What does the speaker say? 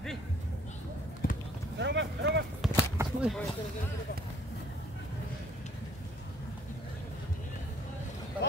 Dorong, Bang, dorong, Bang.